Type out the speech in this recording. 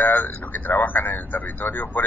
Los que trabajan en el territorio, por